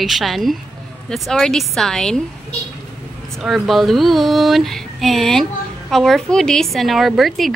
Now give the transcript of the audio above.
That's our design. It's our balloon and our foodies and our birthday.